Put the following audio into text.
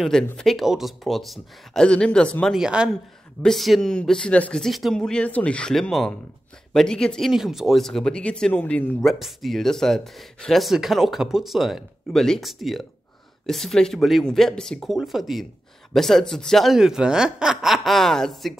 Und deinen Fake-Autos protzen. Also nimm das Money an, bisschen das Gesicht demolieren, ist doch nicht schlimm, Mann. Bei dir geht's eh nicht ums Äußere, bei dir geht's ja nur um den Rap-Stil. Deshalb, Fresse kann auch kaputt sein. Überleg's dir. Ist vielleicht Überlegung wert, ein bisschen Kohle verdienen. Besser als Sozialhilfe, hä? Six.